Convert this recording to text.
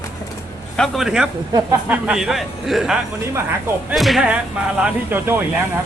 ครับสวัสดีครับ มีบุหรี่ด้วยฮะวันนี้มาหากบเอ้ยไม่ใช่ฮะมาร้านพี่โจโจ้อีกแล้วนะครับ